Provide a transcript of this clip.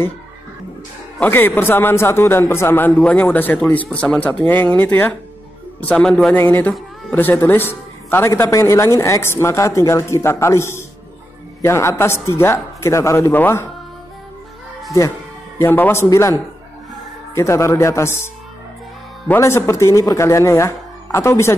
Oke, persamaan 1 dan persamaan 2-nya udah saya tulis. Persamaan satunya yang ini tuh ya. Persamaan 2-nya yang ini tuh udah saya tulis. Karena kita pengen ilangin X, maka tinggal kita kali. Yang atas 3 kita taruh di bawah. Gitu ya. Yang bawah 9 kita taruh di atas. Boleh seperti ini perkaliannya ya. Atau bisa